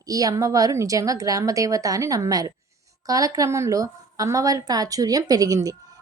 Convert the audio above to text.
ఈ అమ్మవారు నిజంగా గ్రామదేవత అని నమ్మారు. కాలక్రమంలో అమ్మవారి ప్రాచుర్యం పెరిగింది.